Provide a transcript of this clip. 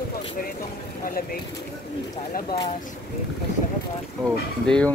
Pag ganitong malamig, sa labas, sa labas. Oh, hindi yung